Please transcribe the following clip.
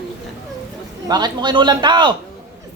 Bakit mo kinulam tao?